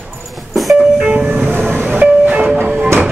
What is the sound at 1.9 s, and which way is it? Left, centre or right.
Train, right.